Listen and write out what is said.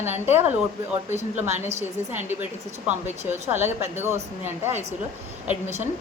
అంటే వాళ్ళు out పేషెంట్లో manage చేసేసి యాంటీబయాటిక్స్ ఇచ్చి పంపించేయచ్చు. అలాగే పెద్దగా వస్తుంది అంటే ఐసీయూలో అడ్మిషన్.